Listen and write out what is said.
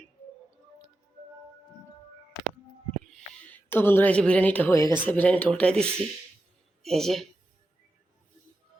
তো বন্ধুরা, এই যে বিরিয়ানিটা হয়ে গেছে, বিরিয়ানিটা উল্টাই দিচ্ছি। এই যে।